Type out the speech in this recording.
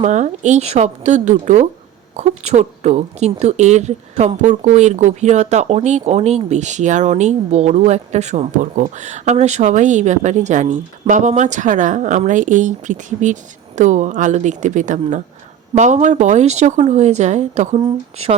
মা এই শব্দ দুটো খুব ছোট্ট, কিন্তু এর সম্পর্ক, এর গভীরতা অনেক অনেক বেশি আর অনেক বড় একটা সম্পর্ক। আমরা সবাই এই ব্যাপারে জানি। বাবা মা ছাড়া আমরা এই পৃথিবীর তো আলো দেখতে পেতাম না। বাবা মার বয়স যখন হয়ে যায় তখন।